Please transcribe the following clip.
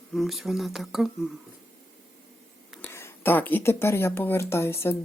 Ось вона така. Так, і тепер я повертаюся.